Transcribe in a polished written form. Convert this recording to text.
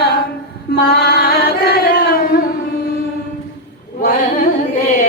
Mataram. Vande.